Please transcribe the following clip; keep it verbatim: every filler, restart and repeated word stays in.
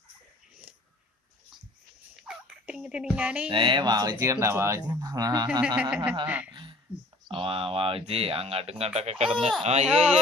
ഏ വാവച്ചി കണ്ട, വാവച്ചി വാ- വാവച്ചി അങ്ങോട്ടും ഇങ്ങോട്ടൊക്കെ കിടന്ന് ആ.